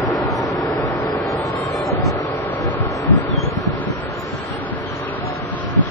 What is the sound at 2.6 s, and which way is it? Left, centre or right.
Vehicle, left.